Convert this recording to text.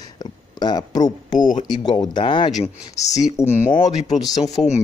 propor igualdade se o modo de produção for o